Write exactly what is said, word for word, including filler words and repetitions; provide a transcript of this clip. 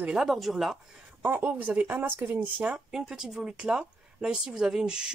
Avez la bordure là. En haut, vous avez un masque vénitien, une petite volute là. Là, ici, vous avez une chute.